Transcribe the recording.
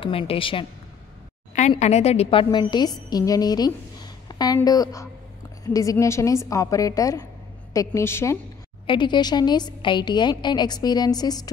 Documentation. And another department is engineering and designation is operator, technician. Education is ITI and experience is.